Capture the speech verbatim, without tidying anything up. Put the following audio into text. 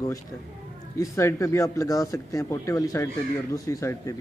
गोश्त है। इस साइड पे भी आप लगा सकते हैं, पोटे वाली साइड पे भी और दूसरी साइड पे भी।